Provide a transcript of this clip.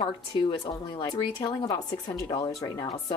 Mark II is only like retailing about $600 right now. So